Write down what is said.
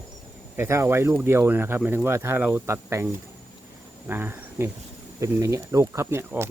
แต่ถ้าเอาไว้ลูกเดียวนะครับหมายถึงว่าถ้าเราตัดแต่ง นะนี่เป็นอย่างเงี้ยลูกครับเนี่ยออก